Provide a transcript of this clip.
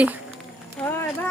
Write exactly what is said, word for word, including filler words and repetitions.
হয়।